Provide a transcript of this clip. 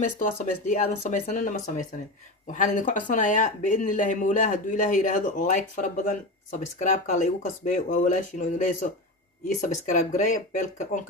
Waa samaystay, aadan samaysanina ma samaysanin. Waxaan idinka codsanayaa, biidni Illaahi mawlaa, hadduu Ilaahay yidhaahdo, like fara badan, subscribe-ka la igu kasbeeyo. Waa walaashiin oo idin dhehayso ii subscribe gareeya, bellka on.